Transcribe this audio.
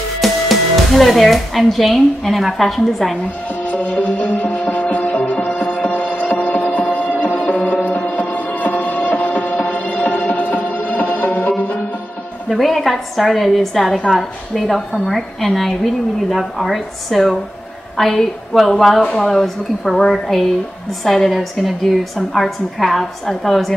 Hello there, I'm Jane and I'm a fashion designer. The way I got started is that I got laid off from work and I really, really love art. So while I was looking for work, I decided I was going to do some arts and crafts. I thought I was going